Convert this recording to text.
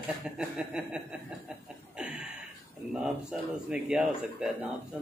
नापसंद उसमें क्या हो सकता है? नापसंद।